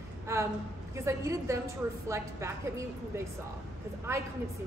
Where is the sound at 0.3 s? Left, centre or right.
Centre.